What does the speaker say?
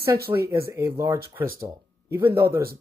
Essentially is a large crystal. Even though there's